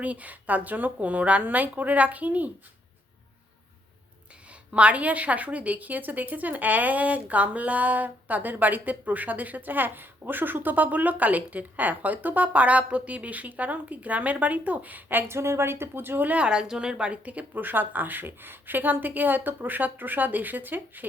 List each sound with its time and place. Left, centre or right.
0.0 s a woman's voice: right
4.7 s a woman's voice: right
15.3 s speech: right